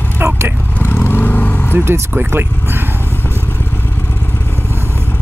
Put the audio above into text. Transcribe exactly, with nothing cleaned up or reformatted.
Okay, do this quickly.